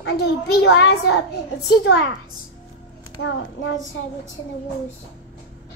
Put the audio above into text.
Until you beat your ass up and sit your ass. Now decide what's in the rules.